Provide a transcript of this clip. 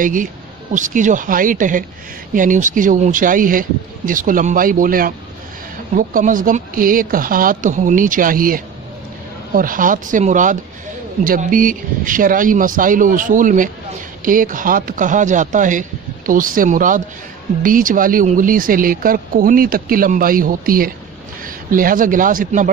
जाएगी, उसकी जो हाइट है यानी उसकी जो ऊंचाई है, जिसको लंबाई बोलें आप, वो कम अज़ कम एक हाथ होनी चाहिए। और हाथ से मुराद जब भी शरई मसाइल उसूल में एक हाथ कहा जाता है तो उससे मुराद बीच वाली उंगली से लेकर कोहनी तक की लंबाई होती है। लिहाजा गिलास इतना बड़ा।